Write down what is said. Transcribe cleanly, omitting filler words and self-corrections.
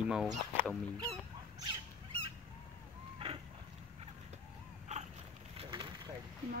ម៉ូតូមី។